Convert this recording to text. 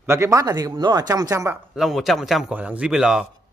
Và cái bát này thì nó là 100% ạ, là 100% của thằng JBL.